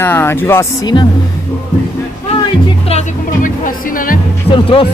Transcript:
De vacina. Ai, tinha que trazer comprovante de vacina, né? Você não trouxe?